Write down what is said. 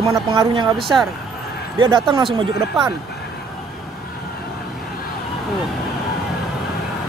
Mana pengaruhnya nggak besar. Dia datang langsung maju ke depan. Tuh.